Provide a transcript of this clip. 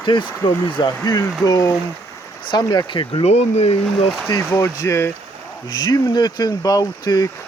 Tyskno mi za Hildōm, sam jake glōny ino w tyj wodzie, zimny tyn Bałtyk.